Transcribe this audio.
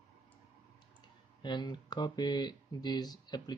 And copy this application.